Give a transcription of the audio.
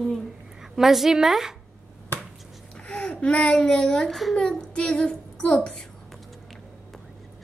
Μαζί με; Με νερό και με τηλεσκόπιο.